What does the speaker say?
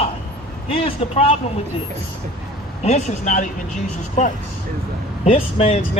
Here's the problem with this. This is not even Jesus Christ. This man's